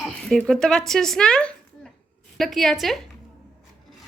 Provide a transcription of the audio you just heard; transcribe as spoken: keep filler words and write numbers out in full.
বের করতে পারছিস না? কি আছে?